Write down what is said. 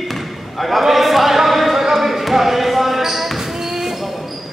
I got baseline. I got baseline.